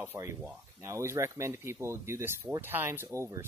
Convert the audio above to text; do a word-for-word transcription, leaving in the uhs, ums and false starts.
How far you walk. Now, I always recommend to people do this four times over.